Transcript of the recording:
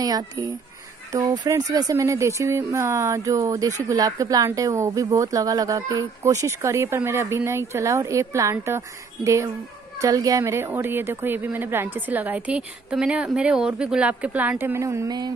नहीं आती है। तो फ्रेंड्स वैसे मैंने जो देसी गुलाब के प्लांट है वो भी बहुत लगा लगा के कोशिश करी है, पर मेरे अभी नहीं चला और एक प्लांट चल गया है मेरे। और ये देखो, ये भी मैंने ब्रांचेस से लगाई थी। तो मैंने मेरे और भी गुलाब के प्लांट है, मैंने उनमें।